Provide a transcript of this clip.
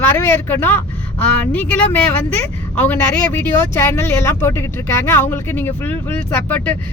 வரவேற்கணும். நீங்களுமே வந்து அவங்க நிறைய வீடியோ சேனல் எல்லாம் போட்டுக்கிட்டு இருக்காங்க. அவங்களுக்கு நீங்கள் full full support.